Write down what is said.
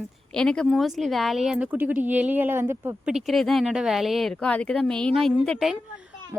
எனக்கு மோஸ்ட்லி வேலையே அந்த குட்டி குட்டி எலிகளை வந்து இப்போ பிடிக்கிறது தான் என்னோடய வேலையே இருக்கும். அதுக்கு தான் மெயினாக இந்த டைம்.